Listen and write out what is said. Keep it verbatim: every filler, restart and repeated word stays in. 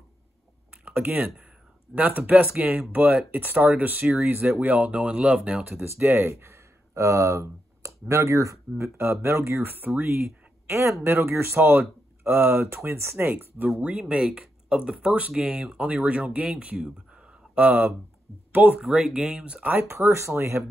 Again, not the best game, but it started a series that we all know and love now to this day. Um, Metal Gear, uh, Metal Gear three and Metal Gear Solid uh, Twin Snakes, the remake of the first game on the original GameCube. Um, both great games. I personally have